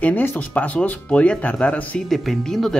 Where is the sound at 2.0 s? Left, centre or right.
Centre.